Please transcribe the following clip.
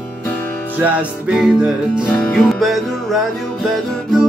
Just beat it. You better run, you better do.